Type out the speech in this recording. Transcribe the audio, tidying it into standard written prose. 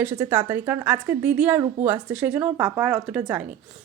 এসেছে তাড়াতাড়ি, কারণ আজকে দিদি আর রূপু আসছে, সেই জন্য ওর পাপা আর অতটা যায়নি।